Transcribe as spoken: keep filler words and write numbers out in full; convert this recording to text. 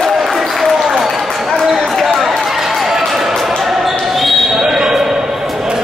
Allez les gars.